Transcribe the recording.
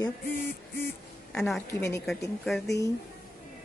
अनार की मैंने कटिंग कर दी।